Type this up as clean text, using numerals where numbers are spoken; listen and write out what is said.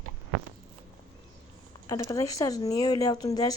Arkadaşlar, niye öyle yaptım dersen.